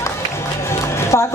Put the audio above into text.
Paco.